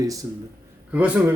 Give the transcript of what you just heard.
있습니다. 그것은.